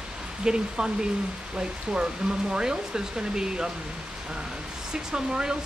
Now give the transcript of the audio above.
Getting funding like for the memorials. There's going to be 6 memorials.